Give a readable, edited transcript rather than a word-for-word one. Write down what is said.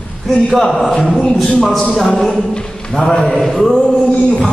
그러니까 결국 무슨 말씀이냐 하면 나라의 어문이.